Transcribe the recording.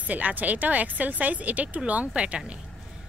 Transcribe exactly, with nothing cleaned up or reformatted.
আচ্ছা, এটাও XL size, এটা একটু লং প্যাটার্নে।